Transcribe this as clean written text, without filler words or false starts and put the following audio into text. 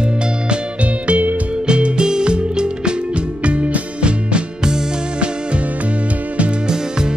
(no speech)